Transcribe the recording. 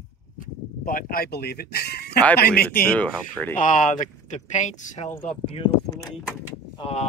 But I believe it. I believe it too. How pretty. The paint's held up beautifully.